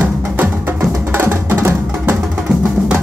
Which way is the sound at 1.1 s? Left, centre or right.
Right.